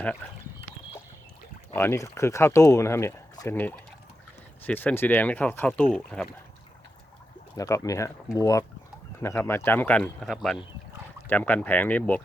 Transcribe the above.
ฮะ อ๋อนี่คือเข้าตู้นะครับเนี่ยเส้นนี้ เส้นสีแดงนี่เข้าตู้นะครับ แล้วก็นี่ฮะบวก นะครับมาจ้ำกันนะครับบัน จ้ำกันแผงนี้บวก